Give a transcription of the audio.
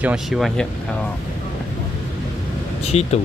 Xyooj Xi Vaj Hiam, Tsib tus.